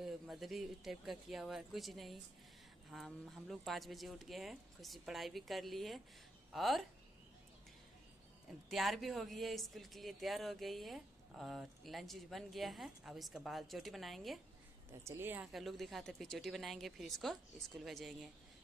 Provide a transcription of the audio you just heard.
मदरी type का किया हुआ है, कुछ नहीं। हम लोग 5 बजे उठ गए हैं। खुशी पढ़ाई भी कर ली है और तैयार भी हो गई है, स्कूल के लिए तैयार हो गई है और लंच बन गया है। अब इसका बाल चोटी बनाएंगे। तो चलिए यहाँ का लुक दिखाते हैं, फिर चोटी बनाएंगे, फिर इसको स्कूल भेजेंगे।